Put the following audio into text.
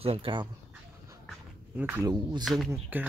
Dâng cao, nước lũ dâng cao.